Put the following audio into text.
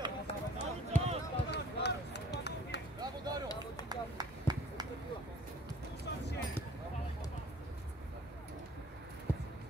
Brawo, Dario!